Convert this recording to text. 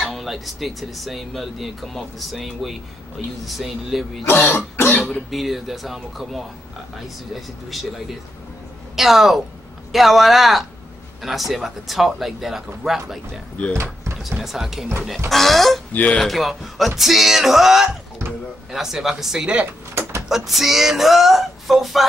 I don't like to stick to the same melody and come off the same way or use the same delivery. Just whatever the beat is, that's how I'm gonna come off. I used to do shit like this. Yo, yo, what up? And I said if I could talk like that, I could rap like that. Yeah. You know what I'm saying? That's how I came up with that. Yeah. I came up, a 10 hut. And I said if I could say that, a 10 hut, 4, 5.